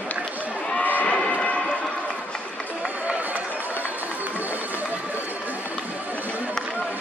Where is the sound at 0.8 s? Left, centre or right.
Left.